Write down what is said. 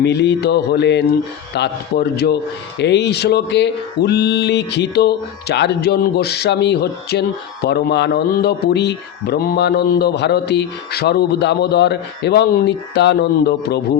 মিলিত হলেন। তাৎপর্য: এই শ্লোকে উল্লিখিত চারজন গোস্বামী হচ্ছেন পরমানন্দ পুরী, ব্রহ্মানন্দ ভারতী, স্বরূপ দামোদর এবং নিত্যানন্দ প্রভু।